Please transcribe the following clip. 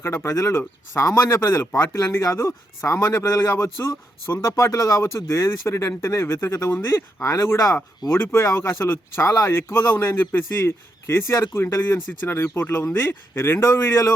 అక్కడ ప్రజలు, సామాన్య ప్రజలు, పార్టీలన్నీ కాదు, సామాన్య ప్రజలు కావచ్చు, సొంత పార్టీలో కావచ్చు, జగదీశ్వర్ రెడ్డి అంటేనే వ్యతిరేకత ఉంది. ఆయన కూడా ఓడిపోయే అవకాశాలు చాలా ఎక్కువగా ఉన్నాయని చెప్పేసి కేసీఆర్కు ఇంటెలిజెన్స్ ఇచ్చిన రిపోర్ట్లో ఉంది. రెండవ వీడియోలో.